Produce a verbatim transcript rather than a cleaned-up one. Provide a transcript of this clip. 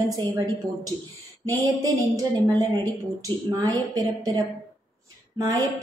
சேவடி போற்றி. நேயத்தே நின்ற நிமலனடி போற்றி. மாயப் பிறப்பிறப் மாயப்.